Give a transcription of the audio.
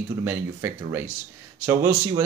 To the Manufactor race. So we'll see what